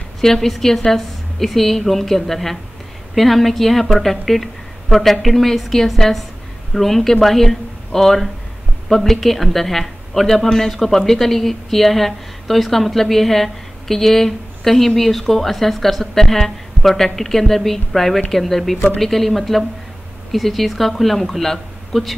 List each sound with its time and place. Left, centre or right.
0.2 s a woman's voice: centre